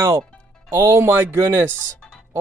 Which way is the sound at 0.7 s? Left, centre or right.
Right.